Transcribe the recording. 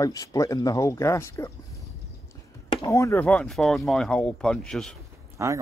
Splitting the whole gasket. I wonder if I can find my hole punches. Hang